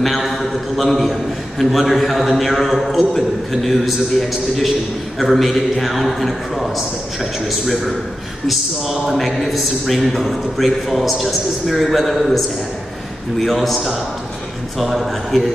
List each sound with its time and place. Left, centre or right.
0.0 s a sound: centre
1.6 s a man's voice: centre
14.8 s a man's voice: centre